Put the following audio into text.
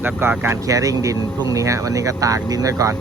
แล้วก็การเคลียร์ริ่งดินพรุ่งนี้ฮะวันนี้ก็ตากดินไว้ก่อน